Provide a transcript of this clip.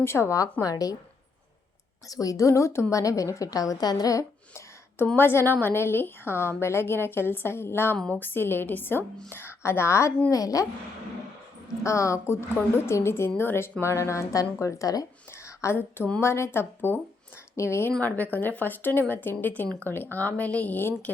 ನಿಮಿಷ ವಾಕ್ ಮಾಡಿ. ಸೊ ಇದೂ ತುಂಬಾ ಬೆನಿಫಿಟ್ ಆಗುತ್ತೆ. ಅಂದರೆ ತುಂಬ ಜನ ಮನೇಲಿ ಬೆಳಗಿನ ಕೆಲಸ ಎಲ್ಲ ಮುಗಿಸಿ ಲೇಡೀಸು ಅದಾದಮೇಲೆ ಕೂತ್ಕೊಂಡು ತಿಂಡಿ ತಿಂದು ರೆಸ್ಟ್ ಮಾಡೋಣ ಅಂತ ಅಂದ್ಕೊಳ್ತಾರೆ. ಅದು ತುಂಬಾ ತಪ್ಪು. ನೀವೇನು ಮಾಡಬೇಕಂದ್ರೆ ಫಸ್ಟು ನಿಮ್ಮ ತಿಂಡಿ ತಿನ್ಕೊಳ್ಳಿ, ಆಮೇಲೆ ಏನು.